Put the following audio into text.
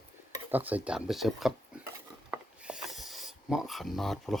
ตักใส่จานไปเสิร์ฟครับ เหมาะขนาดพอ